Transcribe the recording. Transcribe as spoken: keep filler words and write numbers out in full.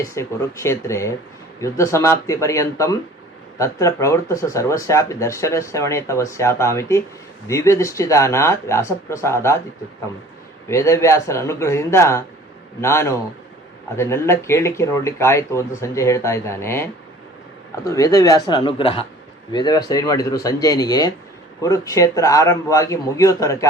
ಕುರುಕ್ಷೇತ್ರೆ ಯುದ್ಧ ಸಮಾಪ್ತಿ ಪರ್ಯಂತಂ ತತ್ರ ಪ್ರವೃತ್ತಸ್ಯ ಸರ್ವಸ್ಯಾಪಿ ದರ್ಶನ ಶ್ರವಣೆ ತವ ಸ್ಯಾತಾಮಿತಿ ದಿವ್ಯದೃಷ್ಟಿದಾನಾತ್ ವ್ಯಾಸಪ್ರಸಾದಾತ್ ಇತ್ಯುಕ್ತಂ. ವೇದವ್ಯಾಸನ ಅನುಗ್ರಹದಿಂದ ನಾನು ಅದನ್ನೆಲ್ಲ ಕೇಳಲಿಕ್ಕೆ ನೋಡಲಿಕ್ಕೆ ಆಯಿತು ಅಂತ ಸಂಜಯ್ ಹೇಳ್ತಾ ಇದ್ದಾನೆ. ಅದು ವೇದವ್ಯಾಸನ ಅನುಗ್ರಹ. ವೇದವ್ಯಾಸರು ಏನು ಮಾಡಿದರು? ಸಂಜಯನಿಗೆ ಕುರುಕ್ಷೇತ್ರ ಆರಂಭವಾಗಿ ಮುಗಿಯೋ ತನಕ.